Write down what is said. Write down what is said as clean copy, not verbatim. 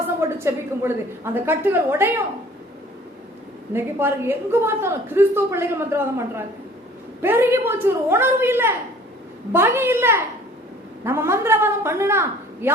போட்டு செபிக்கும் பொழுது அந்த கட்டுகள் உடையும். இன்னைக்கு பாருங்க, எங்க பார்த்தாலும் கிறிஸ்துவ பிள்ளைகள் மந்திரவாதம் பண்றாங்க. பெருகி போச்சு. ஒரு உணர்வு இல்ல, பயம் இல்ல. நம்ம மந்திரவாதம் பண்ணுனா.